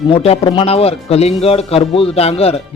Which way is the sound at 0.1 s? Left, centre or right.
Centre.